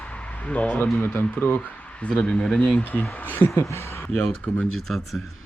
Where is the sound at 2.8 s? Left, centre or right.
Left.